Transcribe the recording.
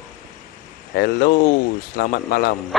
Hello, selamat malam.